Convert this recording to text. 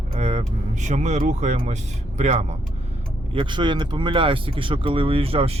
що ми рухаємось прямо. Якщо я не помиляюсь, тільки що коли виїжджав.